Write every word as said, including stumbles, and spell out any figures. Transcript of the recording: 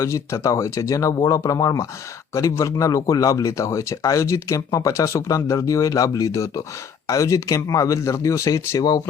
આયોજિત થતા હોય છે, જેના બહોળા પ્રમાણમાં ગરીબ વર્ગના લોકો લાભ લેતા હોય છે. આયોજિત કેમ્પમાં પચાસ ઉપરાંત દર્દીઓએ લાભ લીધો હતો. આયોજિત કેમ્પમાં આવેલ દર્દીઓ સહિત સેવાઓ.